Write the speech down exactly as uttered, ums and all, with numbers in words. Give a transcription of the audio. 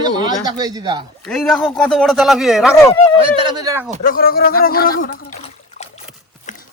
মাছ দেখো এই জায়গা। এই দেখো কত বড় তেলাপিয়া, রাখো। ওই তেলাপিয়াটা রাখো। রাখো রাখো রাখো রাখো রাখো।